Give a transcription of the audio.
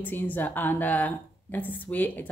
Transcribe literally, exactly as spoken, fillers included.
Things, uh, and uh, that is where it.